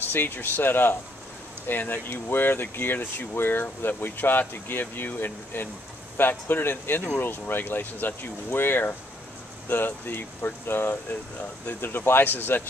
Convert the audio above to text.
Procedure set up, and that you wear the gear that you wear, that we try to give you, and in fact put it in the rules and regulations that you wear the devices that